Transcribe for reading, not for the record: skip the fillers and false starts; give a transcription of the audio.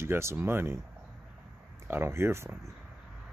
You got some money, I don't hear from you.